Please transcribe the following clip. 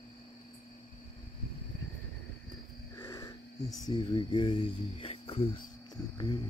Let's see if we got any close to the ground.